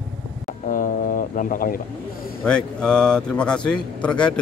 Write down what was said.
Dalam rangka ini, Pak. Baik, terima kasih. Terkait